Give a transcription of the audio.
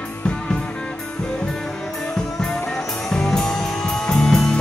(no speech)